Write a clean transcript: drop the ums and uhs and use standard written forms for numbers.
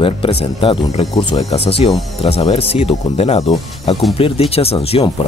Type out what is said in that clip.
Haber presentado un recurso de casación tras haber sido condenado a cumplir dicha sanción por